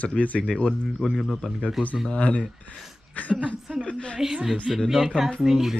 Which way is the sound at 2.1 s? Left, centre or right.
Left.